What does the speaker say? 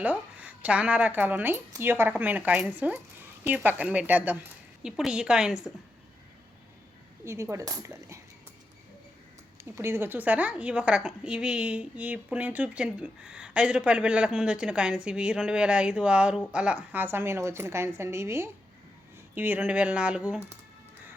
చాలా రకాలు ఉన్నాయి. ఈ ఒక రకమైన కాయిన్స్ ఇవి పక్కన పెట్టేద్దాం. ఇప్పుడు ఈ కాయిన్స్ ఇది కూడా దాంట్లోదే. ఇప్పుడు ఇదిగో చూసారా, ఇవి ఒక రకం. ఇవి ఇప్పుడు నేను చూపించిన 5 రూపాయల బిళ్ళలకు ముందు వచ్చిన కాయిన్స్ ఇవి. 2005, 6 అలా ఆ సమయంలో వచ్చిన కాయిన్స్ అండి ఇవి. ఇవి 2004.